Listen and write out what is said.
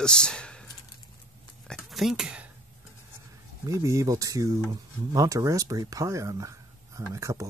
I think may be able to mount a Raspberry Pi on a couple.